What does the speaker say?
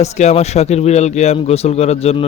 আজকে আমার শখের বিড়ালকে আমি গোসল করার জন্য।